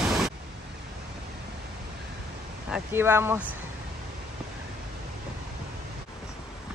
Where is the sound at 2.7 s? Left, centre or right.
Centre.